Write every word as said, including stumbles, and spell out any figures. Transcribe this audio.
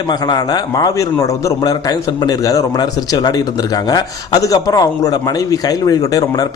மகனான மாவீரனோட வந்து ரொம்ப நேரம் டைம் ஸ்பெண்ட் பண்ணியிருக்காரு. ரொம்ப நேரம் சிரிச்சு விளையாடிட்டு இருந்திருக்காங்க. அதுக்கப்புறம் அவங்களோட மனைவி கயல்விழிகிட்டே ரொம்ப நேரம்.